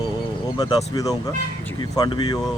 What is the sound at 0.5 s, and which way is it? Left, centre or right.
Speech, centre.